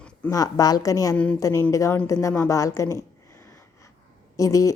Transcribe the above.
మా బాల్కనీ అంత నిండుగా ఉంటుందో మా బాల్కనీ. ఇది.